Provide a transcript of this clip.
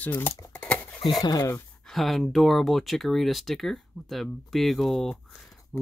Soon. We have an adorable Chikorita sticker with that big ol'